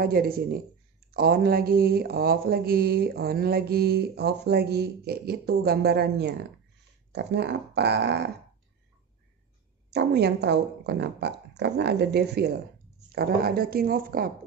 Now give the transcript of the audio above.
Aja di sini. On lagi, off lagi, on lagi, off lagi, kayak gitu gambarannya. Karena apa? Kamu yang tahu kenapa. Karena ada Devil, karena ada King of Cup.